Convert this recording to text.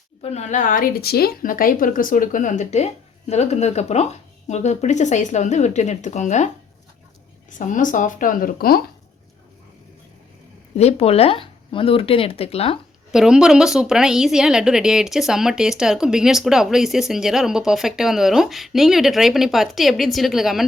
இப்போ நல்லா ஆறிடுச்சு. இந்த கை பொறுக்கிற சூடுக்கு வந்து வந்துட்டு இந்த அளவுக்கு இருந்ததுக்கப்புறம் உங்களுக்கு பிடிச்ச சைஸில் வந்து உருட்டி வந்து எடுத்துக்கோங்க. செம்ம சாஃப்டாக வந்துருக்கும். இதே போல் வந்து உருட்டி வந்து எடுத்துக்கலாம். இப்போ ரொம்ப ரொம்ப சூப்பரான ஈஸியான லட்டு ரெடி ஆகிடுச்சு. செம்ம டேஸ்ட்டாக இருக்கும். பிகினர்ஸ் கூட அவ்வளோ ஈஸியாக செஞ்சிடலாம். ரொம்ப பர்ஃபெக்டாக வந்து வரும். நீங்களும் இதை ட்ரை பண்ணி பார்த்துட்டு எப்படி இருந்துச்சு கமெண்ட்.